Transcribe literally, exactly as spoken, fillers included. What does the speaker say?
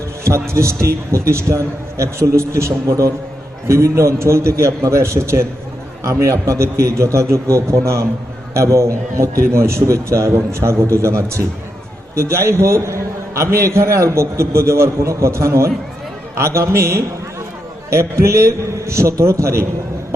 সাতত্রিশটি প্রতিষ্ঠান, একচল্লিশটি সংগঠন, বিভিন্ন অঞ্চল থেকে আপনারা এসেছেন। আমি আপনাদেরকে যথাযোগ্য প্রণাম এবং মৈত্রীময় শুভেচ্ছা এবং স্বাগত জানাচ্ছি। তো যাই হোক, আমি এখানে আর বক্তব্য দেওয়ার কোনো কথা নয়। আগামী এপ্রিলের সতেরো তারিখ।